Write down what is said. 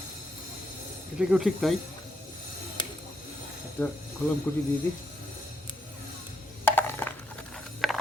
এটাকেও ঠিক তাই একটা খোলাম কুচি দিয়ে দিই।